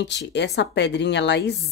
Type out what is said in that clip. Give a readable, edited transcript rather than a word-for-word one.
Gente, essa pedrinha, ela